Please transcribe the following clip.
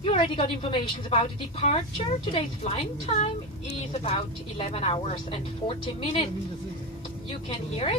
You already got information about the departure. Today's flying time is about 11 hours and 40 minutes. You can hear it.